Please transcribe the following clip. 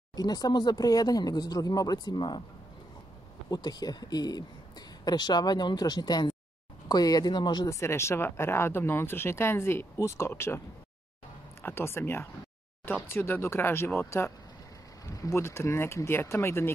I ne samo za prejedanje, nego i za drugim oblicima utehe i rešavanja unutrašnje tenzije, koje jedino može da se rešava radom na unutrašnjoj tenziji uz kouča. A to sam ja. Opciju da do kraja života budete na nekim dijetama i da